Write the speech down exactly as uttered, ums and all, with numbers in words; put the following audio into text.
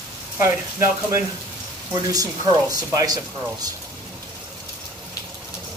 All right, now come in, we're gonna do some curls, some bicep curls.